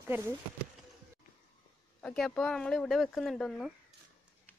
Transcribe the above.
വെക്കരുത്. ഓക്കെ, അപ്പോൾ നമ്മൾ ഇവിടെ വെക്കുന്നുണ്ടൊന്ന്.